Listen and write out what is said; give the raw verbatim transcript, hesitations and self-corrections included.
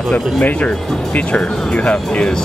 The major feature you have is.